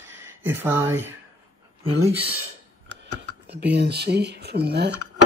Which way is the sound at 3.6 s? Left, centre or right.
Right.